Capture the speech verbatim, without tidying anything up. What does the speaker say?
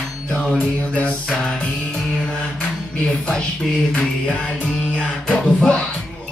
Tão linda essa menina, me faz perder a linha. Quando vai.